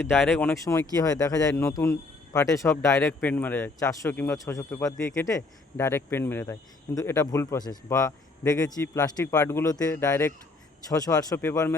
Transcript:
Direct অনেক সময় কী হয় দেখা যায়, নতুন পার্টে সব ডাইরেক্ট পেন্ট মেরে যায়, 400 কিংবা 600 পেপার দিয়ে কেটে ডাইরেক্ট পেন্ট মেরে দেয়, কিন্তু এটা ভুল প্রসেস। বা দেখেছি প্লাস্টিক পার্টগুলোতে ডাইরেক্ট 600-800 পেপার।